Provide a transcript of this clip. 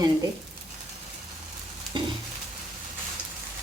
అండి.